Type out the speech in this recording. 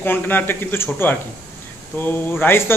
কন্টেনারটা কিন্তু ছোটো আর কি। তো রাইস তো।